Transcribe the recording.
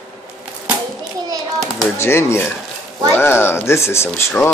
Are you taking it off? Virginia. Wow, this is some strong.